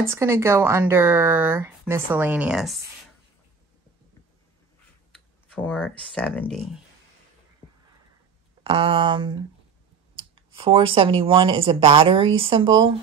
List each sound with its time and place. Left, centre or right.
0.0 s speech: centre
5.1 s speech: centre
8.6 s speech: centre